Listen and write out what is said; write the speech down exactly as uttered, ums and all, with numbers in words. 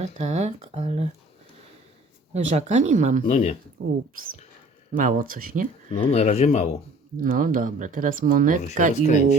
Tak, ale leżaka nie mam. No nie. Ups. Mało coś, nie? No na razie mało. No dobra, teraz monetka i rozkręci.